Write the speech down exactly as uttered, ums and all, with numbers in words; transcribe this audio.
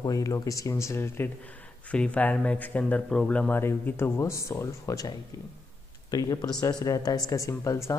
कोई lock screen से related free fire max के अंदर प्रॉब्लम आ रही होगी तो वो सॉल्व हो जाएगी। तो ये प्रोसेस रहता है इसका सिंपल सा।